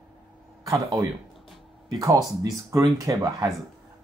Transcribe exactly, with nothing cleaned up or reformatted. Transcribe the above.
Cut oil, because this green cable has.